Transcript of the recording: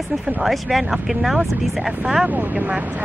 Von euch werden auch genauso diese Erfahrung gemacht haben.